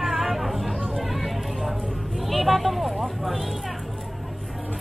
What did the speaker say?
นี่บ้านตัวหมู